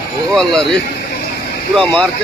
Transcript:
ও আল্লাহ রে, পুরা মার্কেট।